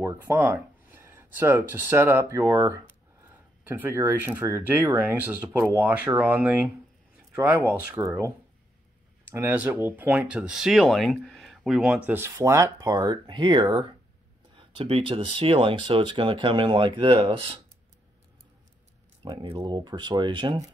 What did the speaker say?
Work fine. So to set up your configuration for your DRings is to put a washer on the drywall screw, and as it will point to the ceiling, we want this flat part here to be to the ceiling, so it's going to come in like this. Might need a little persuasion.